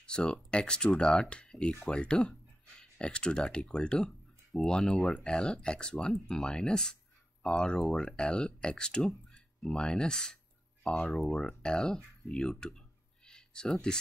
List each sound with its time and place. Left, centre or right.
0.0 s speech: centre
9.3 s a sound: centre
10.9 s speech: centre